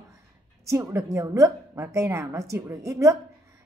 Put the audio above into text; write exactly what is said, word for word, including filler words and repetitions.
chịu được nhiều nước và cây nào nó chịu được ít nước.